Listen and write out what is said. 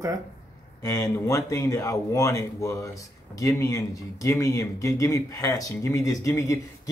And the one thing that I wanted was, give me energy, give me energy, give me passion, give me this, give me.